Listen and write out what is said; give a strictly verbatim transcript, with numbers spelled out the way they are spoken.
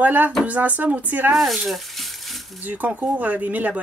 Voilà, nous en sommes au tirage du concours des mille abonnés.